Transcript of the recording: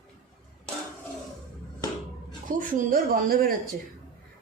খুব সুন্দর গন্ধ বেরোচ্ছে।